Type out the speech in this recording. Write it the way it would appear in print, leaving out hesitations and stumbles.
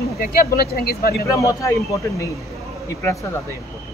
हो गया, क्या बोलना चाहेंगे इस बारे में? तिपरा मोथा इम्पोर्टेंट नहीं है, तिपरासा ज़्यादा इम्पोर्टेंट।